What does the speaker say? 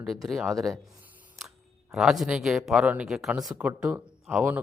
ಆದರೆ ರಾಜನಿಗೆ, ಫಾರೋನಿಗೆ ಕನಸು ಕೊಟ್ಟು ಅವನು.